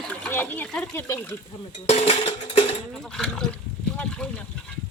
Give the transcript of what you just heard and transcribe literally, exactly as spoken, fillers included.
એ અહીંયા તડકે બેસી ગઈ તમે તો. પછી હું તો ધોઈ નાખું.